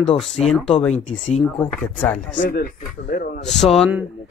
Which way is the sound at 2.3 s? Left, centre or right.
Left.